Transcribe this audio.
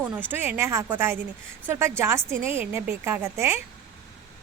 ಸ್ಪೂನಷ್ಟು ಎಣ್ಣೆ ಹಾಕೋತಾ ಇದ್ದೀನಿ. ಸ್ವಲ್ಪ ಜಾಸ್ತಿನೇ ಎಣ್ಣೆ ಬೇಕಾಗತ್ತೆ.